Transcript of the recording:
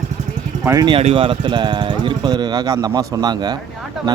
பழனி அடிவாரத்தில் இருப்பதற்காக அந்த அம்மா சொன்னாங்க.